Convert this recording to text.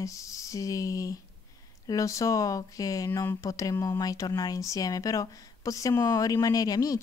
Sì, lo so che non potremo mai tornare insieme, però possiamo rimanere amici.